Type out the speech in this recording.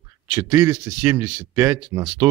475 на 100.